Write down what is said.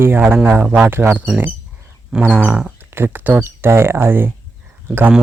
ఆడంగా water కారుతుంది. మన ట్రిక్తో అది గమ్ము.